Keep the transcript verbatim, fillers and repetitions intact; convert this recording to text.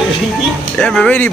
Yeah, ready.